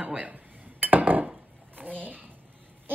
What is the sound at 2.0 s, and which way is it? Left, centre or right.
Speech, right.